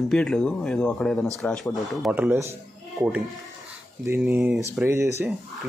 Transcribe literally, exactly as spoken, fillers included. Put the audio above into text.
అనిపించట్లేదు, ఏదో అక్కడ ఏదైనా స్క్రాచ్ పడ్డట్టు. వాటర్లెస్ కోటింగ్, దీన్ని స్ప్రే చేసి.